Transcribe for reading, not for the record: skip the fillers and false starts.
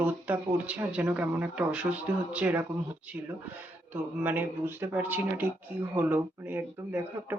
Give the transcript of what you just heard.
রোদটা পড়ছে আর যেন কেমন একটা অস্বস্তি হচ্ছে, এরকম হচ্ছিল। তো মানে বুঝতে পারছি না ঠিক কী হলো, মানে একদম দেখো একটা।